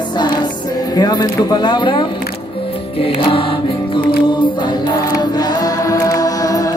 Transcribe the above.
Que amen tu palabra. Que amen tu palabra.